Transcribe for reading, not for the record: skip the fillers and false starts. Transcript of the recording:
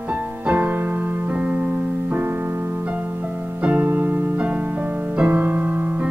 (no speech)